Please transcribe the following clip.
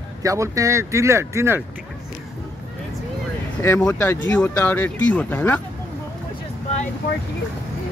क्या बोलते हैं, टीलर, टीनर, एम होता है, जी होता है और टी होता है ना।